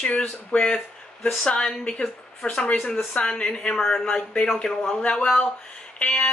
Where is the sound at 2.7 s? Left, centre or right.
Centre.